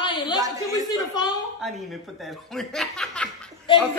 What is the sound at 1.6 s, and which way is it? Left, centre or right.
Speech, centre.